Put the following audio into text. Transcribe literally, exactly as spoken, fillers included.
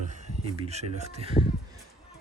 І більше лягти.